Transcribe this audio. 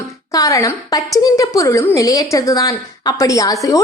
காரணம், பற்றுகின்ற பொருளும் நிலையற்றதுதான். அப்படி ஆசையோடு